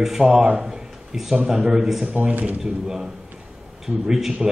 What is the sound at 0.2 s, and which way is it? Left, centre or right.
Speech, right.